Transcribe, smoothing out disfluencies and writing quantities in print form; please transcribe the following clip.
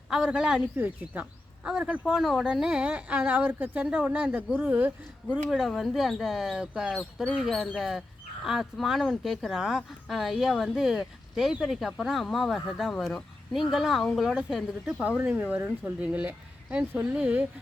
அவர்களை அனுப்பி வச்சுட்டான். அவர்கள் போன உடனே அவருக்கு சென்ற உடனே அந்த குருவிடம் வந்து அந்த துறவி அந்த மாணவன் கேட்குறான், ஐயா வந்து தேய்பிறைக்கு அப்புறம் அமாவாசை தான் வரும், நீங்களும் அவங்களோட சேர்ந்துக்கிட்டு பௌர்ணமி வரும்னு சொல்கிறீங்களே சொல்லி.